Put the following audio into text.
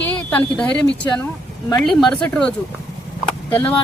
తనకి ధైర్యం ఇచ్చాను. మళ్ళీ మరుసటి రోజు తెల్లవారు.